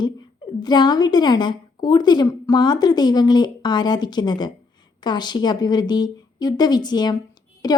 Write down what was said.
ദ്രാവിഡരാണ് കൂടുതലും മാതൃദൈവങ്ങളെ ആരാധിക്കുന്നത്. കാർഷിക അഭിവൃദ്ധി, യുദ്ധവിജയം,